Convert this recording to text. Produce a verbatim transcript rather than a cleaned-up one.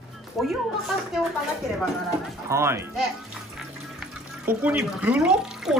お湯を沸かしておかなければならなかったので、はい、ここにブロッコ